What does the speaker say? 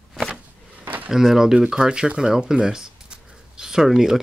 And then I'll do the card trick when I open this. Sort of neat looking.